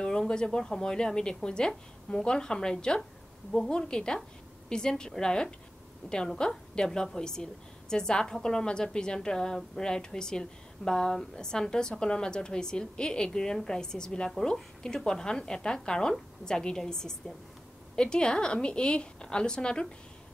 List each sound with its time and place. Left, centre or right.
0.3 s a woman's voice: centre